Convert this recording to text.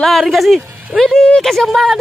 Lari kasi. Widih, kasihan banget.